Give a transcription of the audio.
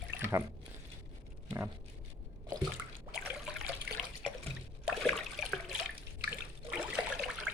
นะครับ นะครับ